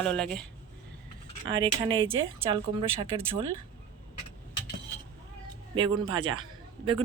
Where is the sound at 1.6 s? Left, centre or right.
Centre.